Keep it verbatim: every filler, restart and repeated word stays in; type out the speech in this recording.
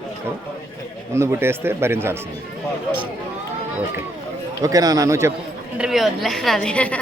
కదా? ముందు పుట్టేస్తే భరించాల్సిందే. ఓకే, ఓకేనా? నువ్వు చెప్పు. ఇంటర్వ్యూ వదిలే అది.